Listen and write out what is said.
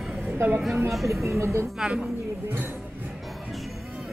Tawag ng mga Pilipino doon. Ma'am.